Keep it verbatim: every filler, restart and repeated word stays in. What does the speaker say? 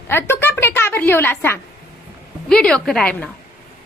अ, तू कपडे का बरं लिवला सांग, व्हिडिओ कराय म्हणा.